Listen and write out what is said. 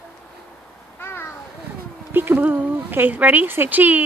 Peekaboo. Okay, ready? Say cheese.